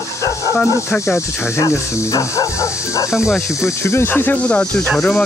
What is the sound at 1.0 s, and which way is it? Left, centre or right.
Speech, left.